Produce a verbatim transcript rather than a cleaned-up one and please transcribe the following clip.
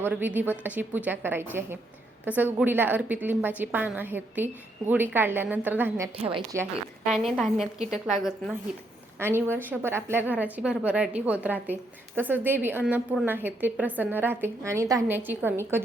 विधिवत अशी पूजा करायची आहे. तसंच गुढीला अर्पित लिंबाची पानं आहेत ती गुढी काढल्यानंतर धान्यात ठेवायची आहेत. त्याने धान्यात कीटक लागत नाहीत आणि वर्षभर आपल्या घराची भरभराटी होत राहते. तसंच देवी अन्नपूर्णा आहे ते प्रसन्न राहते आणि धान्याची कमी कधी.